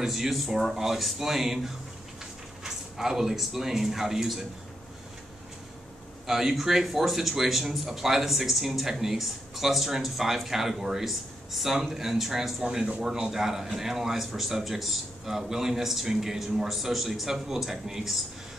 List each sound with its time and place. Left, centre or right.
0.0 s speech: centre
2.6 s speech: centre
6.2 s speech: centre
12.6 s speech: centre
13.0 s a man's voice: centre